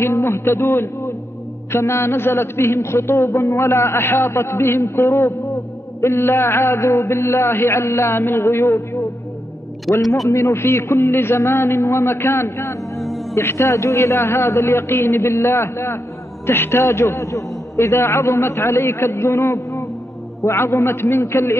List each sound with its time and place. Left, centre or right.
0.0 s a man's voice: left
10.0 s speech: centre
10.3 s a man's voice: left
12.9 s music: centre
13.3 s a man's voice: left